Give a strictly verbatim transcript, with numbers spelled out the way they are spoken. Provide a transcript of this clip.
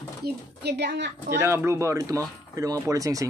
Yada nga. Yada nga blue bar ito mo. Yada mga pulit singsing.